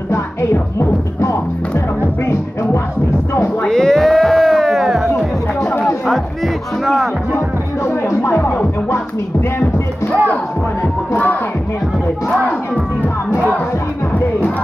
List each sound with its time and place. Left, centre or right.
0.1 s music: left
3.6 s music: centre
7.3 s music: left